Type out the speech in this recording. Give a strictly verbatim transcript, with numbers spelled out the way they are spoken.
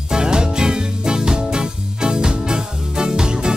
Adieu.